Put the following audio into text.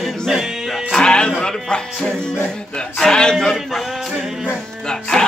The eyes of the prize. The eyes of the prize. The